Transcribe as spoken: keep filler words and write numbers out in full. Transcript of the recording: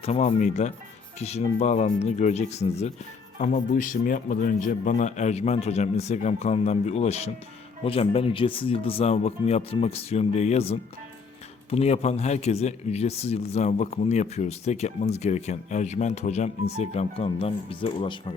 Tamamıyla kişinin bağlandığını göreceksinizdir. Ama bu işlemi yapmadan önce bana Ercüment Hocam Instagram kanalından bir ulaşın. Hocam ben ücretsiz yıldızname bakımı yaptırmak istiyorum diye yazın. Bunu yapan herkese ücretsiz yıldızname bakımını yapıyoruz. Tek yapmanız gereken Ercüment Hocam Instagram kanalından bize ulaşmak.